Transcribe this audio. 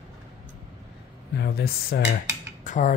Now this car